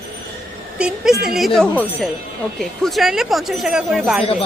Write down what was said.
3 piece নিলেই তো wholesale. ওকে, খুচরা নিলে 50 টাকা করে বাড়বে।